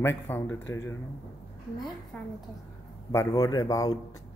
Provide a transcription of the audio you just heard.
Meg found the treasure, no? Meg found the treasure. But what about